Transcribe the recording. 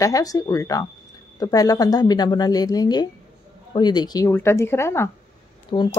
है उसे उल्टा। तो पहला फंदा हम बिना बुना ले लेंगे और ये देखिए उल्टा दिख रहा है ना, तो उनको।